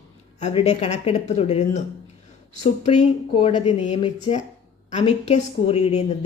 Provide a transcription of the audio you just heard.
അവരുടെ കണക്കെടുപ്പ് തുടരുന്നു. സുപ്രീം കോടതി നിയമിച്ച അമിക്കസ് ക്യൂറിയുടെ.